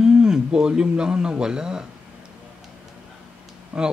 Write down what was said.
Volume lang ang nawala.